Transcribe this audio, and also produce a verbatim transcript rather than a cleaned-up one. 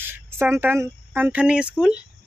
Sant Anthony school.